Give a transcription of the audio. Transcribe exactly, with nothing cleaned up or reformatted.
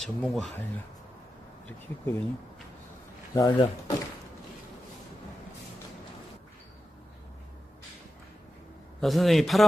전문가가 아니라 이렇게 했거든요. 자, 이제 자, 선생님 파란.